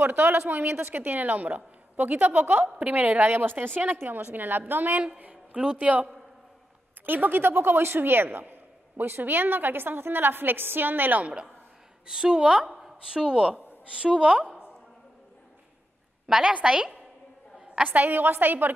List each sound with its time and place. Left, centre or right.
0.0 s a woman's voice: right
0.7 s a woman's voice: right
5.3 s a woman's voice: centre
7.1 s a man's voice: right
12.1 s a woman's voice: centre
16.4 s a woman's voice: centre
17.8 s a woman's voice: right